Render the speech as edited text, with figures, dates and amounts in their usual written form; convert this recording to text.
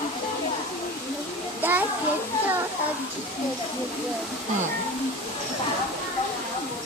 だけど、うん。